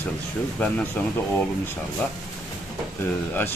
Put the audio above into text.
Çalışıyoruz. Benden sonra da oğlum inşallah.